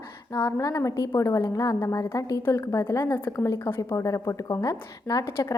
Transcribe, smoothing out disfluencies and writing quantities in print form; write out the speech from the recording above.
நார்மலாக நம்ம டீ போடுவோம் இல்லைங்களா, அந்த மாதிரி தான். டீ தூளுக்கு பதிலாக இந்த சுக்குமல்லி காஃபி பவுடரை போட்டுக்கோங்க. நாட்டு சக்கரை.